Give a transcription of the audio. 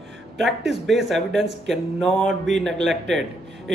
Practice-based evidence cannot be neglected.